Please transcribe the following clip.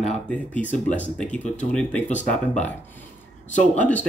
Out there. Peace and blessing. Thank you for tuning in. Thanks for stopping by. So understand.